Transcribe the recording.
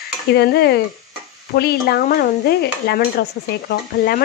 இது வந்து புளி இல்லாமல் வந்து லெமன் ரசம் சேர்க்குறோம். இப்போ லெமன்.